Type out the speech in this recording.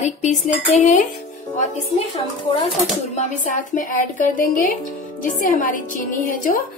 बारीक पीस लेते हैं और इसमें हम थोड़ा सा चूरमा भी साथ में ऐड कर देंगे, जिससे हमारी चीनी है जो